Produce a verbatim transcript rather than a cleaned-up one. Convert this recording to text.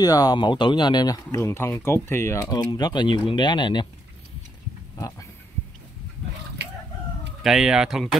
Mẫu tử nha anh em nha. Đường thân cốt thì ôm rất là nhiều nguyên đá này anh em. Đó. Cây thân chính.